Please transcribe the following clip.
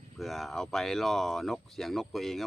เผื่อเอาไปล่อนกเสียงนกตัวเองครับ